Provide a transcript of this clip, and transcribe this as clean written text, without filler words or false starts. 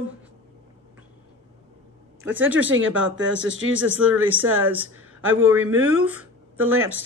What's interesting about this is Jesus literally says, I will remove the lampstand.